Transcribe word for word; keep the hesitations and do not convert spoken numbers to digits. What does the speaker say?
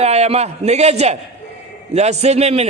Ayağıma. Ne geleceksin? Rahatsız etmeyin beni.